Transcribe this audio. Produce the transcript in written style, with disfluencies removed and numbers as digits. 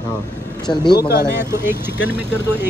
हाँ। चल भी दो खाने हैं तो एक चिकन में कर दो, एक।